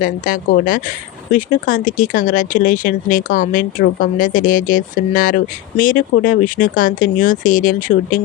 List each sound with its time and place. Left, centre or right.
0.0 s speech: left